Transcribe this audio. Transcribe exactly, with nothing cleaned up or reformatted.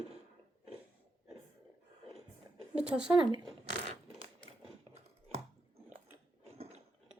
Bir tatsana bir.